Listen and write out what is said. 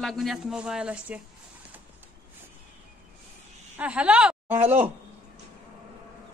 لگُن یتھ موبایلس تہِ۔ ہیلو۔ ہیلو۔